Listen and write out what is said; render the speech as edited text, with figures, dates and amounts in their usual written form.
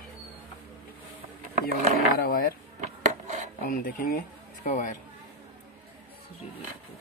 ये हो गया हमारा वायर। अब हम देखेंगे इसका वायर।